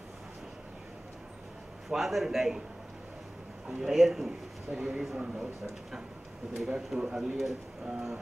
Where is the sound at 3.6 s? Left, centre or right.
Centre.